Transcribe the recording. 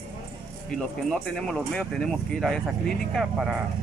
Y los que no tenemos los medios tenemos que ir a esa clínica para